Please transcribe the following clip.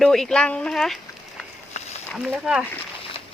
ดูอีกรังนะคะ ตามเลยค่ะ